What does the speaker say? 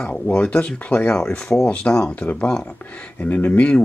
Well, it doesn't clay out. It falls down to the bottom. And in the meanwhile,